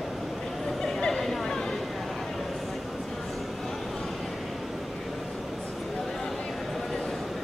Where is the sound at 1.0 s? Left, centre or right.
Centre.